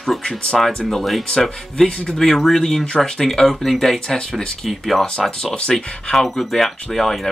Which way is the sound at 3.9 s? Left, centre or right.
Centre.